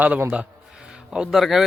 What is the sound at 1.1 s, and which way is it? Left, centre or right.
Speech, centre.